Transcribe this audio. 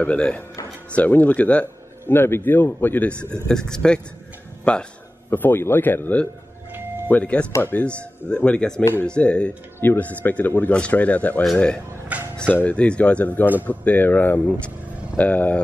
Over there. So when you look at that, no big deal, what you'd expect, but before you located it, where the gas pipe is, where the gas meter is there, you would have suspected it would have gone straight out that way there. So these guys that have gone and put their